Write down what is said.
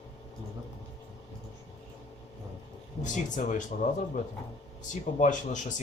Ну, допустим, хорошо. Да, У всіх це вийшло, да, зробити? Всі побачили, що.